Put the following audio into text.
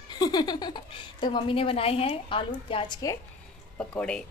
तो मम्मी ने बनाए हैं आलू प्याज के पकौड़े।